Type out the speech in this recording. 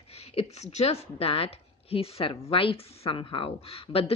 It's just that he survives somehow. But the